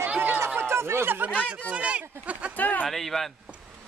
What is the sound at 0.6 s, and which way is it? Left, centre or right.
Speech, right.